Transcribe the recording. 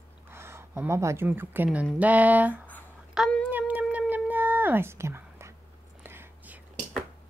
엄마 봐주면 좋겠는데. 암냠냠냠냠냠 맛있게 먹는다.